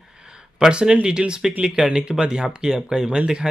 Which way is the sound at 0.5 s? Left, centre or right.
Centre.